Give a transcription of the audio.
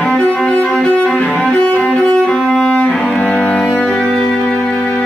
(no speech)